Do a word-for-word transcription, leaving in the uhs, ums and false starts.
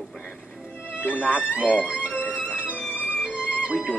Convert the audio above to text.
Do not mourn, says life. We do.